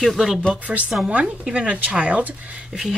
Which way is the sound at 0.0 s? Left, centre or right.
Centre.